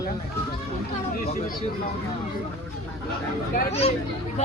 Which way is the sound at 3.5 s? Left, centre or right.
Centre.